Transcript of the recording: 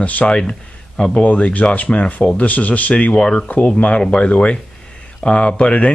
The side below the exhaust manifold. This is a city water cooled model, by the way. But at any